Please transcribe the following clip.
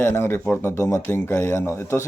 Yan ang report na dumating kay ano. Ito.